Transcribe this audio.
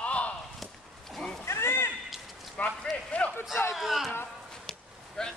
Get it in! Mark me, middle. Good save, Walker.